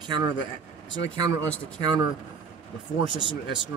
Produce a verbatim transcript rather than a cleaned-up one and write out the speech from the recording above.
Counter the it's gonna counter us to counter the four system that's